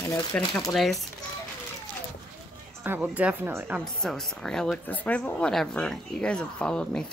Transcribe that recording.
I know it's been a couple days. I will definitely, I'm so sorry I look this way, but whatever. You guys have followed me.